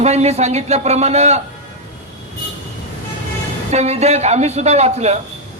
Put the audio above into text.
भाईंनी सांगितल्याप्रमाणे ते विधेयक आम्ही सुद्धा वाचलं.